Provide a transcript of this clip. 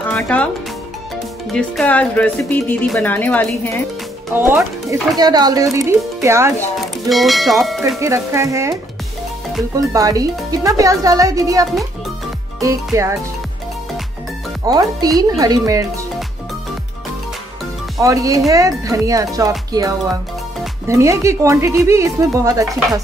आटा, जिसका आज रेसिपी दीदी बनाने वाली हैं। और इसमें क्या डाल रहे हो दीदी? प्याज जो चॉप करके रखा है बिल्कुल बारीक। कितना प्याज डाला है दीदी आपने? एक प्याज और 3 हरी मिर्च। और ये है धनिया चॉप किया हुआ। धनिया की क्वांटिटी भी इसमें बहुत अच्छी खासी।